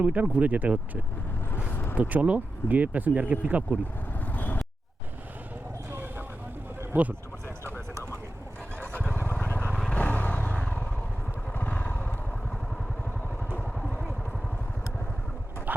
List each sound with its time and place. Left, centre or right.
0.0 s speech: right
1.7 s a sound: left
2.0 s speech: right
4.3 s vehicle: left
6.9 s speech: right
8.8 s vehicle: left
9.7 s vehicle: centre
10.0 s vehicle: left
11.5 s motorcycle: left